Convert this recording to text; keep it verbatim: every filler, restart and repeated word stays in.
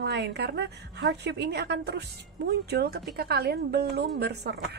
Lain, karena hardship ini akan terus muncul ketika kalian belum berserah.